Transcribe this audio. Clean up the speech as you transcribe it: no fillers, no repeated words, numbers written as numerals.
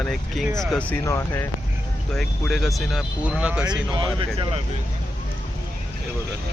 आणि एक Kings casino आहे, तो एक पुढे कसिनो आहे, पूर्ण कसिनो मार्केट. हे बघा.